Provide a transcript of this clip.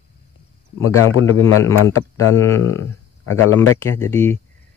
Megang pun lebih mantap dan agak lembek ya. Jadi